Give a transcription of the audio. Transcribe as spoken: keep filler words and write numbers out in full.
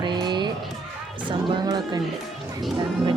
കുറേ സംഭവങ്ങളൊക്കെ ഉണ്ട്.